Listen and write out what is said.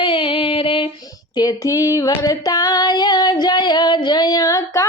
રે. તેથી વર્તાય જય જયકાર.